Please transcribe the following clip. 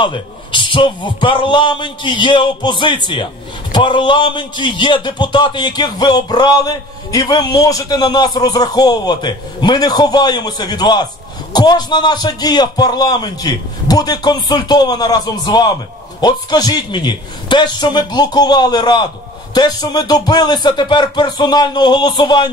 Що в парламенті є опозиція, в парламенті є депутати, яких ви обрали, і ви можете на нас розраховувати. Ми не ховаємося від вас. Кожна наша дія в парламенті буде консультована разом з вами. От скажіть мені, те, що ми блокували Раду, те, що ми добилися тепер персонального голосування.